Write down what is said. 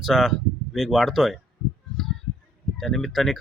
चा वेग वाढतो आहे. त्यानिमित्ताने.